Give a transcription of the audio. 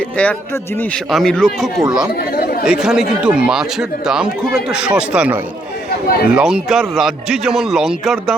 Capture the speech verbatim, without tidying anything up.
একটা জিনিস আমি লক্ষ্য করলাম, এখানে কিন্তু মাছের দাম খুব একটা সস্তা নয়। লঙ্কার রাজ্যে যেমন লঙ্কার দাম।